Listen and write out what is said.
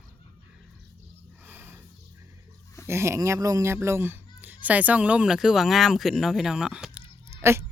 อย่าแห้งยับลงยับลง ใส่ซ่องลมแล้วคือว่างามขึ้นเนาะพี่น้องเนาะ เอ้ย